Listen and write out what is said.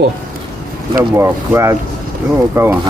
เราบอกว่าโอ้ 95